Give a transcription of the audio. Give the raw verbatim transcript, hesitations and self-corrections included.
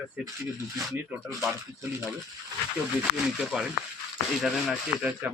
Set থেকে দু piece নিয়ে টোটাল বারো পিস হলেই হবে, কেউ বেশিও নিতে পারেন। এই ধরনের আছে, এটা হচ্ছে।